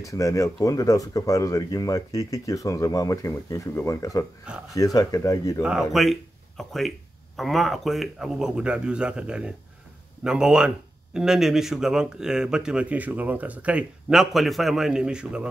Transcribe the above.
Tunani akwai wanda da suka fara zargin ma kai kake son zama mataimakin shugaban ƙasar, shi yasa ka dage da wannan. Akwai, amma akwai abubuwa guda biyu zaka gane. Number one, in na nemi shugaban, mataimakin shugaban ƙasa, kai na qualify ma nemi shugaban.